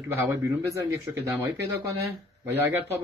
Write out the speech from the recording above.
به هوای بیرون بزنیم یک شوک دمایی پیدا کنه و یا اگر تاب.